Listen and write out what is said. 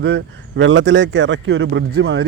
ഇത് വെള്ളത്തിലേക്ക് ഇറക്കി ഒരു ബ്രിഡ്ജ് മാതിരി.